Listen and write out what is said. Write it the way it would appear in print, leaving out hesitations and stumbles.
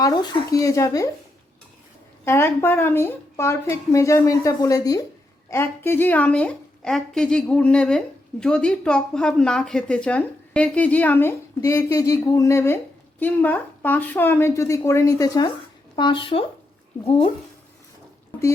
আরও শুকিয়ে যাবে। আর একবার আমি পারফেক্ট মেজারমেন্টটা বলে দিই। 1 কেজি আমে 1 কেজি গুড় নেবেন যদি টক ভাব না খেতে চান। 1.5 কেজি আমে 1.5 কেজি গুড় নেবেন, কিংবা 500 আমের যদি করে নিতে চান 500 গুড় দিয়ে।